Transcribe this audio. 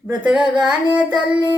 బ్రతకగానే తల్లి.